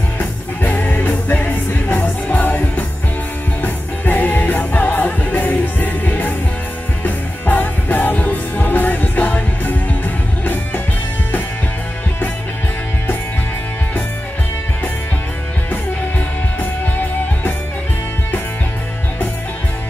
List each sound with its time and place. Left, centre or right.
0.2 s music: left
17.0 s music: left